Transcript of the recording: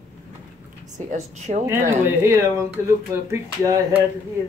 See, as children. Anyway, here I want to look for a picture I had here.